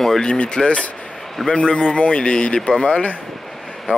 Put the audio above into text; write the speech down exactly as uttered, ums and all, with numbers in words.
Limitless. Même le mouvement, il est, il est pas mal.